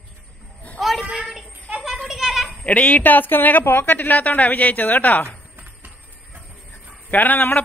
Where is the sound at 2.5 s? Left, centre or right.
Left.